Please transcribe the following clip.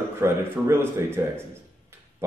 Credit for real estate taxes.